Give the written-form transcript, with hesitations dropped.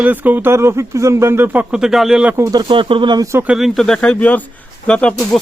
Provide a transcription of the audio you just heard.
কবুতর রফিক পিজন ব্র্যান্ডের পক্ষ থেকে আলিয়াল্লাহ কবুতর ক্রয় করবেন। আমি চোখের রিংটা দেখাই ভিউয়ার্স, যাতে আপনি।